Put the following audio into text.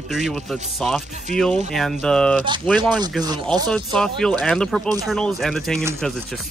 3 with its soft feel, and the Weilong because of also its soft feel and the purple internals, and the Tengyun because it's just